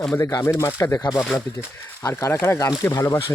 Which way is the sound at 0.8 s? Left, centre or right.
Left.